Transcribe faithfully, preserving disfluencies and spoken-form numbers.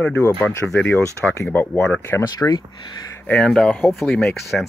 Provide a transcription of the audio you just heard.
Going to do a bunch of videos talking about water chemistry and uh, hopefully make sense.